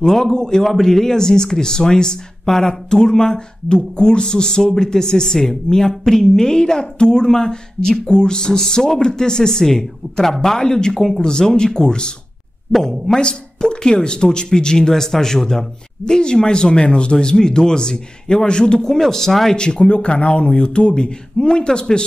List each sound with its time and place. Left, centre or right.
0.0 s speech: centre
12.7 s speech: centre
13.2 s speech: left
17.3 s speech: left
18.9 s speech: centre
19.5 s speech: left